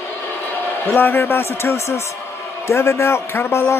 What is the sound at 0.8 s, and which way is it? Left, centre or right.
A man's voice, left.